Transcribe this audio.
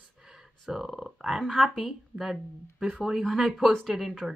So I'm happy that before even I posted